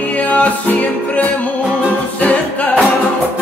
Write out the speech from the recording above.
Siempre muy cerca.